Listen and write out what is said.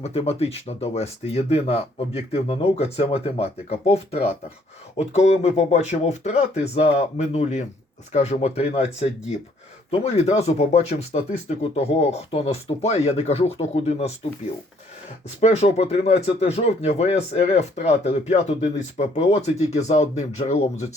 Математично довести. Єдина об'єктивна наука — це математика. По втратах. От коли ми побачимо втрати за минулі, скажімо, 13 діб, то ми відразу побачимо статистику того, хто наступає. Я не кажу, хто куди наступив. З 1 по 13 жовтня ВС РФ втратили 5 одиниць ППО, це тільки за одним джерелом.